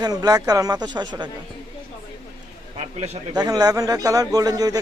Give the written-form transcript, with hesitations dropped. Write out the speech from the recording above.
দেখেন black colour মাত্র 600 টাকা। পার্পলের সাথে দেখেন lavender colour golden জরিতে।